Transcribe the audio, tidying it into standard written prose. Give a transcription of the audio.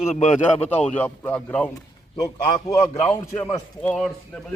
જરા બતાવો જો આ ગ્રાઉન્ડ. તો આખું આ ગ્રાઉન્ડ છે, એમાં સ્પોર્ટ્સ ને બધી.